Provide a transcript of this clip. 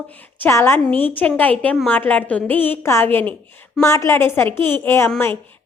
చాలా నీచంగా అయితే మాట్లాడుతుంది ఈ కావ్యని. మాట్లాడేసరికి ఏ అమ్మాయి.